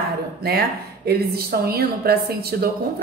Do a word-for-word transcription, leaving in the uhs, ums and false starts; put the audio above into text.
né? Eles estão indo para sentido ao contrário.